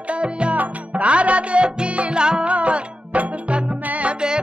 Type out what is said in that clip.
तरिया तारा देखी लार, सत्संग में।